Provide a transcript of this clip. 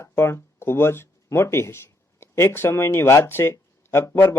પણ ખૂબ જ મોટી હશે. એક સમયની વાત છે, અકબર.